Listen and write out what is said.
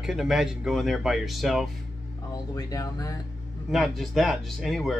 I couldn't imagine going there by yourself. All the way down that? Not just that, just anywhere.